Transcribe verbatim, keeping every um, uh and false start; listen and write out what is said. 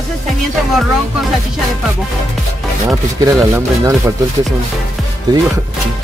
Ese es pimiento morrón con salchicha de pavo. Ah, pues que era el alambre, nada, le faltó el queso. Te digo.